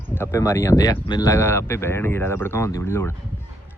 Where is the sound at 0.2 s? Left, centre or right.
Centre.